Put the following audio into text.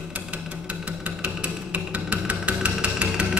(no speech)